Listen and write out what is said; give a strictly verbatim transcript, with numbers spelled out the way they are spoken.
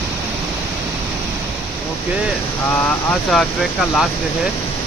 Okay, आज track का last day है।